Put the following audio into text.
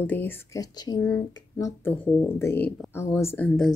Day sketching, not the whole day, but I was in the